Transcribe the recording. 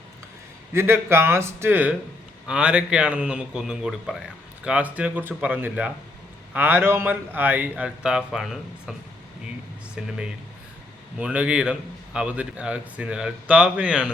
ഇതിന്റെ കാസ്റ്റ് ആരൊക്കെയാണെന്ന് നമുക്കൊന്നും കൂടി പറയാം. കാസ്റ്റിനെ കുറിച്ച് പറഞ്ഞില്ല. ആരോമൽ ആയി അൽത്താഫാണ് ഈ സിനിമയിൽ മുനഗീരം അൽത്താഫിനെയാണ്.